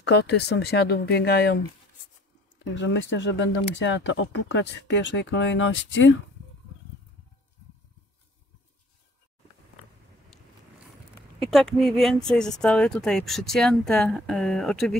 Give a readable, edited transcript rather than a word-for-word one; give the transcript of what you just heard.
Koty sąsiadów biegają. Także myślę, że będę musiała to opukać w pierwszej kolejności. I tak mniej więcej zostały tutaj przycięte. Oczywiście.